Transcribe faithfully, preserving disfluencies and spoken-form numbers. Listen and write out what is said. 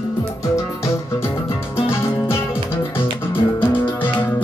(no speech)